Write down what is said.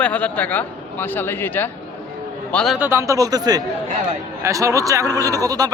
হাজার টাকা মাশাআল্লাহ। এই যে এটা বাজারে তো দাম তো বলতেছে। হ্যাঁ ভাই। সর্বোচ্চ এখন পর্যন্ত কত দাম?